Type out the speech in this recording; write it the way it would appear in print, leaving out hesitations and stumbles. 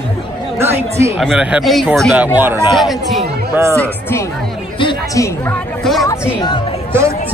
19, I'm gonna head toward that water now. 17, 16, 15, 14, 13.